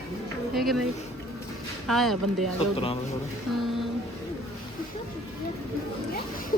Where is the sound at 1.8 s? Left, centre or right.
Centre.